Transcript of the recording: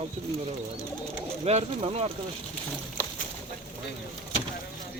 6.000 lira var. Verdim ben o arkadaş.